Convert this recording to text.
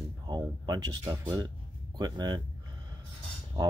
A whole bunch of stuff with it, equipment, all.